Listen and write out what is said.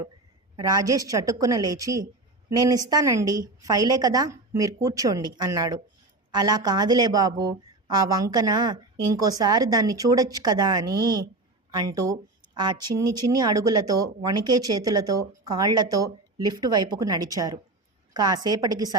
రాజేష్ చటుక్కున లేచి, నేనిస్తానండి, ఫైలే కదా, మీరు కూర్చోండి అన్నాడు. అలా కాదులే బాబు, ఆ వంకన ఇంకోసారి దాన్ని చూడొచ్చు కదా అని అంటూ ఆ చిన్ని చిన్ని అడుగులతో, వణికే చేతులతో, కాళ్లతో లిఫ్ట్ వైపుకు నడిచారు. కాసేపటికి.